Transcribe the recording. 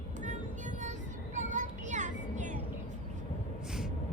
Na mnie nasypała piaskiem.